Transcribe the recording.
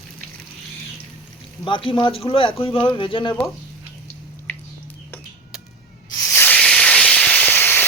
বাকি মাছগুলো একইভাবে ভেজে নেব।